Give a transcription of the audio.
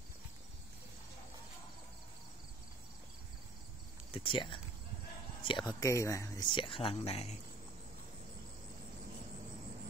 តិចជាផកេបាទតិចខ្លាំងដែរ។